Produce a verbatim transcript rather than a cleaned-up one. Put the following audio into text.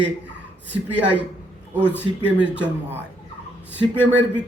CPI ও সিপিএমের জন্ম হয়। সিপিএমের।